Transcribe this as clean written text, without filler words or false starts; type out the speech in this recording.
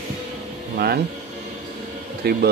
Man.